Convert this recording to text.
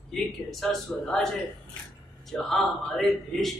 ये कैसा स्वराज है जहां हमारे देश।